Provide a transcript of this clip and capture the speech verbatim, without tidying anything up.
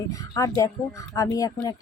আর দেখো, আমি এখন একটা।